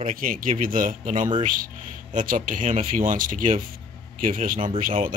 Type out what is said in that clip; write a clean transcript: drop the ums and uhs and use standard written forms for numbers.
But I can't give you the numbers. That's up to him if he wants to give his numbers out.